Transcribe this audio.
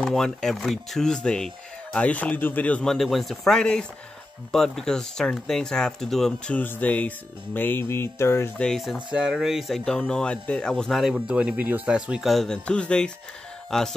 One every Tuesday. I usually do videos Monday, Wednesday, Fridays, but because of certain things, I have to do them Tuesdays, maybe Thursdays and Saturdays. I don't know. I was not able to do any videos last week other than Tuesdays. So